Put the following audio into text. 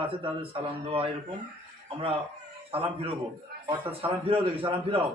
আছে তাদের সালাম দেওয়া, এরকম আমরা সালাম ফিরবো। অর্থাৎ সালাম ফিরাও, দেখি সালাম ফিরাও।